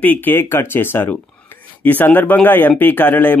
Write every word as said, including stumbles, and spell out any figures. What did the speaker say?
Cake cut చేశారు. ఈ సందర్భంగా ఎంపీ కార్యాలయం.